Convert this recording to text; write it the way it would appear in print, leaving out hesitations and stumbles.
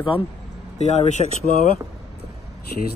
On the Irish Explorer. She's